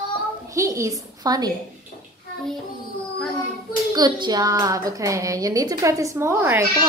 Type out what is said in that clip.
He is funny. He is funny. Good job. Okay, you need to practice more. Come on.